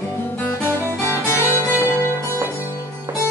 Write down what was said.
(no speech)